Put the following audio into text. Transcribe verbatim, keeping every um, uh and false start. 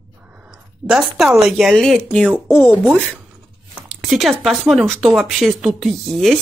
Достала я летнюю обувь. Сейчас посмотрим, что вообще тут есть.